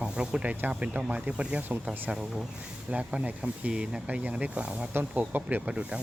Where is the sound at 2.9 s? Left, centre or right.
Right.